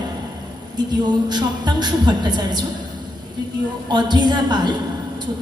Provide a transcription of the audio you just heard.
দ্বিতীয় সপ্তাংশু ভট্টাচার্য, তৃতীয় অদ্রিজা পাল,